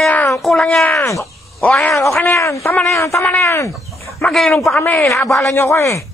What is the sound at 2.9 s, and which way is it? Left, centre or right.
Speech, left.